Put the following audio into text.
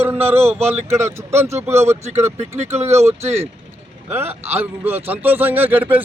ఉన్నారో వాళ్ళు ఇక్కడ చుట్టం చూపుగా వచ్చి ఇక్కడ పిక్నిక్లుగా వచ్చి సంతోషంగా గడిపేసి.